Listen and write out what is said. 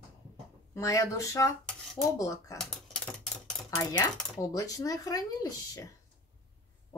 Моя душа – облако, а я – облачное хранилище.